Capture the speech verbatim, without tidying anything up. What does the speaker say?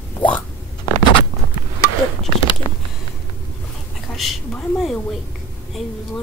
Just kidding. Oh my gosh, why am I awake? I